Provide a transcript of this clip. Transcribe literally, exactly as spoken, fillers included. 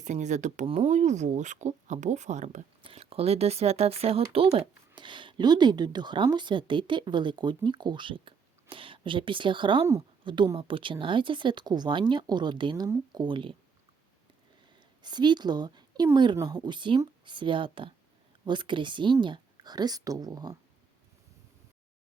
За допомогою воску або фарби. Коли до свята все готове, люди йдуть до храму святити великодній кошик. Вже після храму вдома починається святкування у родинному колі. Світлого і мирного усім свята Воскресіння Христового!